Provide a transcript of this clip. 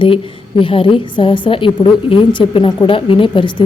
విహారీ, సహస్ర ఇప్పుడు ఏం చెప్పినా కూడా వినే పరిస్థితి.